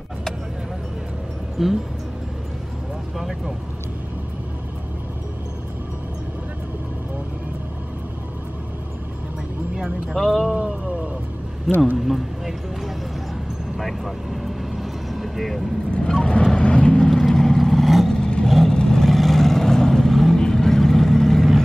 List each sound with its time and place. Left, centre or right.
1.6 s speech: centre
3.2 s speech: centre
10.1 s speech: centre
10.5 s vehicle: right
12.1 s music: centre
13.7 s vehicle: centre
16.0 s vehicle: centre
17.1 s vehicle: centre
18.1 s vehicle: centre
20.3 s vehicle: centre